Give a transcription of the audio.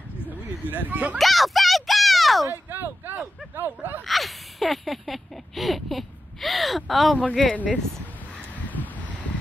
She said, we need to do that again. Go, Faith, go! Hey, go, go, go, run. Oh my goodness.